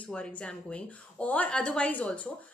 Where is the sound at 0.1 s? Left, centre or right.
Centre.